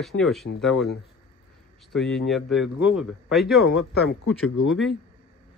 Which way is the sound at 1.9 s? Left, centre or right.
Centre.